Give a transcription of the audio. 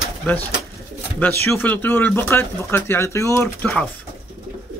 بس شوف الطيور اللي بقت يعني طيور تحف.